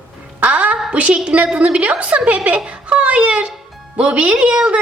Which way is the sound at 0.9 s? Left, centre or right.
Right.